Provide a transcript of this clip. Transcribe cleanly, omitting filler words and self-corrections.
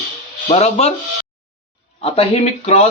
बरोबर? आता हे मी क्रॉस.